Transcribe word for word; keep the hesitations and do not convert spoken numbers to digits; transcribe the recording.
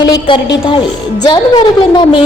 ಮೇಲೆ ಕರಡಿ ದಾಳಿ. ಜಾನುವಾರುಗಳನ್ನ.